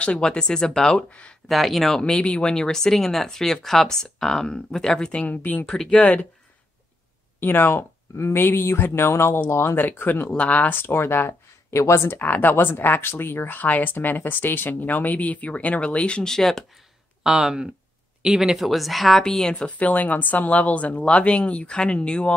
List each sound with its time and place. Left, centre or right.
0.0 s speech: centre
1.5 s a woman's voice: centre
2.0 s speech: centre
5.2 s speech: left
5.7 s speech: centre
7.3 s speech: left
9.8 s speech: left
10.8 s speech: left
12.2 s speech: left; by 16.6 s centre
17.2 s a woman's voice: centre
19.5 s speech: left